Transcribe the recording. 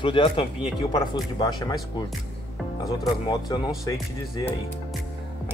A tampinha aqui, o parafuso de baixo é mais curto. As outras motos eu não sei te dizer aí.